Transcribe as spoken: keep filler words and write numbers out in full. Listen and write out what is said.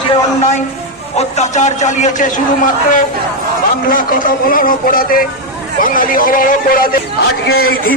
অন্যায় অত্যাচার চালিয়েছে শুধুমাত্র বাংলা কথা বলার অপরাধে, বাঙালি হওয়ার অপরাধে। আজকে এই।